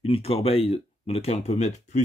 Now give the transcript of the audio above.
Une corbeille dans laquelle on peut mettre